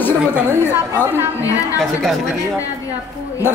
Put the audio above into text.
सिर्फ बताना ये आप कैसे कैसे देखिए। मैं अभी आपको।